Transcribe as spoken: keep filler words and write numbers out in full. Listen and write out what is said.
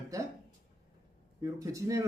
때 이렇게 진행을.